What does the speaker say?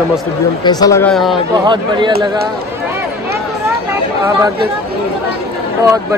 नमस्तुभ्यम। कैसा लगा यहाँ? बहुत बढ़िया लगा। आप आके बहुत।